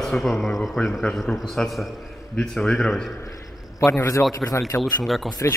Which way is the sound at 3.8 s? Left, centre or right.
Left.